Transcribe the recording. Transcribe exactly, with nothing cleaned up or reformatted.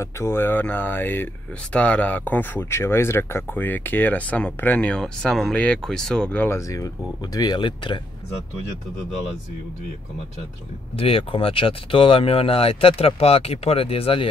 To je onaj stara Konfučijeva izreka koju je Kera samo prenio, samo mlijeko iz ovog dolazi u, u, u dvije litre. Zato J T D dolazi u dvije koma četiri litre. dvije koma četiri, to vam je onaj tetrapak i pored je.